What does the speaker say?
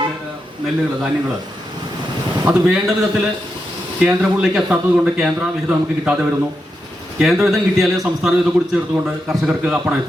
നെല്ലുകൾ, ധാന്യങ്ങൾ അത് വേണ്ട വിധത്തിൽ കേന്ദ്രപൂളിലേക്ക് എത്താത്തത് കൊണ്ട് കേന്ദ്ര വിഹിതം നമുക്ക് കിട്ടാതെ വരുന്നു. കേന്ദ്രവിഹിതം കിട്ടിയാലേ സംസ്ഥാന വിഹിതം കൂടി ചേർത്തുകൊണ്ട് കർഷകർക്ക് ആ പണം.